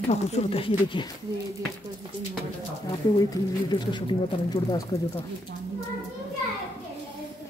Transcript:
क्या खूबसूरत है ये देखिए। यहाँ पे वही 3 इडियट्स का शूटिंग हुआ था, रणछोड़ दास का जो था।